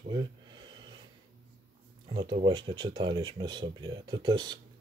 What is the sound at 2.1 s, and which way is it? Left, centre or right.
Speech, centre.